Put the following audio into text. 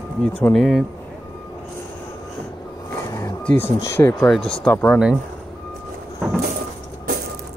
E28. Decent shape, probably just stopped running.